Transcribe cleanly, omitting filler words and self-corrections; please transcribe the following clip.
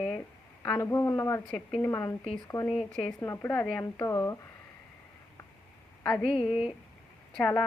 అనుభవం ఉన్నవారు చెప్పింది మనం తీసుకొని చేసినప్పుడు అది ఎంతో అది చాలా.